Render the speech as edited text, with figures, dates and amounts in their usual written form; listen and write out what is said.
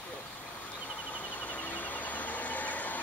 (no speech)